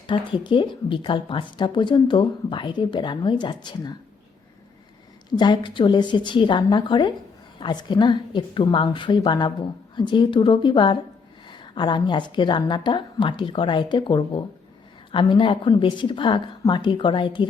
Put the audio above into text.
থেকে বিকাল 5টা পর্যন্ত বাইরে বেড়ানোই যাচ্ছে না। যাই হোক, চলে এসেছি রান্নাঘরে। আজকে না একটু মাংসই বানাবো, যেহেতু রবিবার। আর আমি আজকে রান্নাটা মাটির কড়াইতে করব। আমি না এখন বেশিরভাগ মাটির কড়াইতেই।